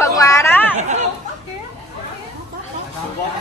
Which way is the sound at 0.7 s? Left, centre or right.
Right.